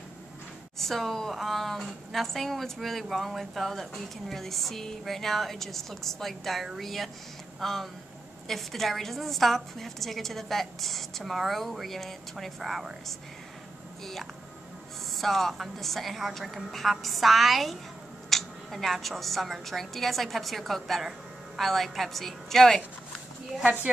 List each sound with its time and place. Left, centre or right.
0.7 s a woman's voice: centre
15.1 s a woman's voice: centre
23.6 s speech: right